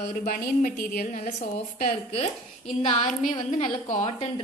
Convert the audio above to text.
ஒரு பனியன் மெட்டீரியல், நல்லா சாஃப்டாக இருக்குது. இந்த ஆறுமே வந்து நல்ல காட்டன்.